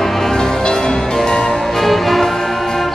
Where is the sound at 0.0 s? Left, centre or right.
Centre.